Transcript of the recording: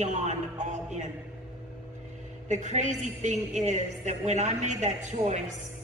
Beyond all in. The crazy thing is that when I made that choice,